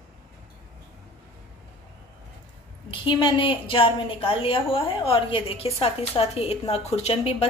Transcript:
घी मैंने जार में निकाल लिया हुआ है और ये देखिए साथ ही साथ ये इतना खुरचन भी बच।